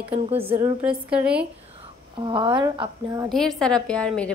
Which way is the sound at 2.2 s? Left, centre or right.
Centre.